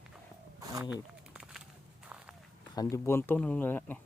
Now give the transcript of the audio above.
ไอ้ ขันอยู่บนต้นนั่นเลยนี่